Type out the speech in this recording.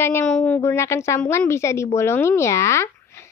Yang menggunakan sambungan bisa dibolongin ya.